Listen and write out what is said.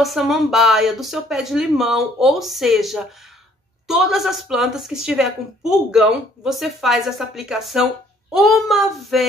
Samambaia, do seu pé de limão, ou seja, todas as plantas que estiver com pulgão, você faz essa aplicação uma